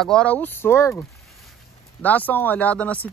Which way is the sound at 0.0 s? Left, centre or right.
Centre.